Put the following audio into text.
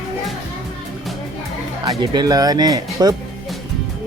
อ่ะหยิบได้เลยนี่ปึ๊บ